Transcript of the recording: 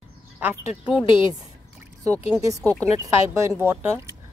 After 2 days soaking this coconut fiber in water,